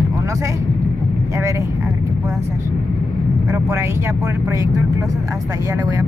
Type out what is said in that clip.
O no sé, ya veré, a ver qué puedo hacer. Pero por ahí ya por el proyecto del closet, hasta ahí ya le voy a